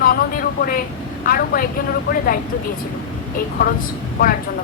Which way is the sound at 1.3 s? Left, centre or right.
Left.